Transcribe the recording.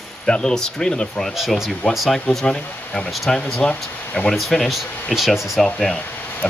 That little screen in the front shows you what cycle is running, how much time is left, and when it's finished, it shuts itself down.